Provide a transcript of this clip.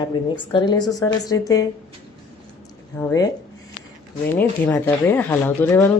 આપણે મિક્સ કરી લઈશું સરસ રીતે. હવે એને ધીમા તાપે હલાવતું રહેવાનું.